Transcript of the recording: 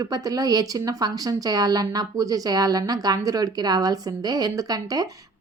తిరుపతిలో ఏ చిన్న ఫంక్షన్ చేయాలన్నా, పూజ చేయాలన్నా గాంధీ రోడ్కి రావాల్సిందే. ఎందుకంటే